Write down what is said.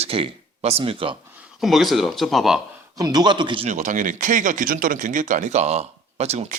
K. 맞습니까? 그럼 뭐겠어, 얘들아? 저 봐봐. 그럼 누가 또 기준이고? 당연히 K가 기준 또는 경계일 거 아니가. 맞지? 그럼